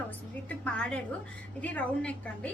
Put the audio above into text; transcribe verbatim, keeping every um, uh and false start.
వస్తుంది విత్ పాడెడు. ఇది round neck అండి.